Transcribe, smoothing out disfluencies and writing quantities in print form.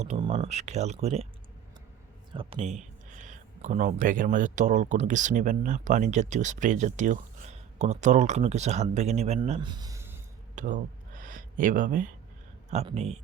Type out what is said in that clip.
নতুন মানুষ, খেয়াল করে আপনি কোনো ব্যাগের মাঝে তরল কোনো কিছু নেবেন না, পানি জাতীয়, স্প্রে জাতীয় কোনো তরল কোনো কিছু হাত ব্যাগে নেবেন না। তো এভাবে আপনি।